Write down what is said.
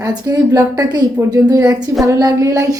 আজকের এই ব্লগটাকে এই পর্যন্তই রাখছি। ভালো লাগলে লাইক,